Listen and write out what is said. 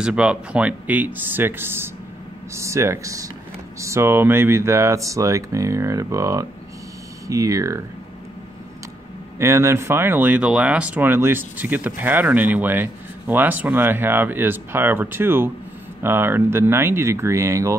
Is about 0.866. So maybe that's like maybe right about here. And then finally, the last one, at least to get the pattern anyway, the last one that I have is pi over 2, or the 90-degree angle.